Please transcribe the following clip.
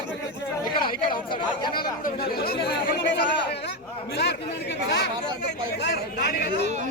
ఇక్కడ ఒకసారి జనాలను కూడా వినాలి.